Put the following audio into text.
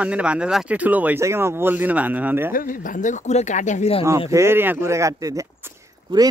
भन्दिनँ भान्जा लास्टै ठुलो भइसक्यो, म बोल्दिनँ भान्जा। भान्जाको कुरा काट्या फेरि। फेरि यहाँ कुरा काट्यो, कुरै।